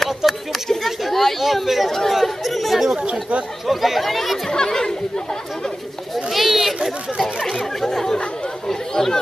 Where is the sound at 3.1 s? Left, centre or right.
Right.